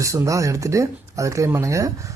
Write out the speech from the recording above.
இருந்தால் அதை எடுத்துகிட்டு அதை க்ளைம் பண்ணுங்கள்.